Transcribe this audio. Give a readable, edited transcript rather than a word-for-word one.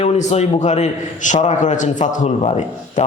উনি সহিহ বুখারীর শরাহ করেছেন ফাতহুল বারী।